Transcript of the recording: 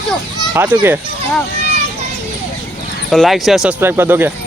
સાચું કે? તો like, share, subscribe કરી દો કે.